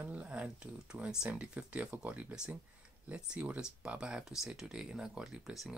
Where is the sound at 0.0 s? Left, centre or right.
Centre.